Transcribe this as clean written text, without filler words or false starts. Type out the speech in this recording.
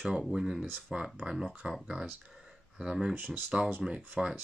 Shelp winning this fight by knockout, guys. As I mentioned, styles make fights.